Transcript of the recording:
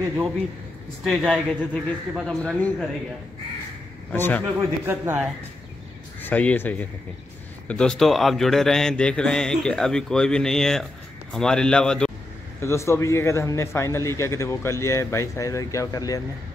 जो भी स्टेज आएगा, जैसे कि इसके बाद हम रनिंग करेंगे तो उसमें कोई दिक्कत ना आए। सही है, सही है, सही है। तो दोस्तों आप जुड़े रहे हैं, देख रहे हैं कि अभी कोई भी नहीं है हमारे अलावा दो। तो दोस्तों अभी ये कहते हैं हमने फाइनली क्या कहते हैं वो कर लिया है। भाई साहिब भाई क्या कर लिया हमने?